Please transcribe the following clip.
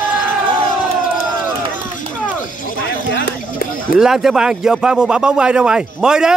Làm cho bàn giờ pha một quả bóng bay ra ngoài. 10 đều.